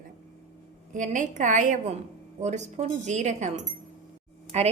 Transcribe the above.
எண்ணெய் காயவும். ஒரு ஸ்பூன் ஜீரகம், அரை.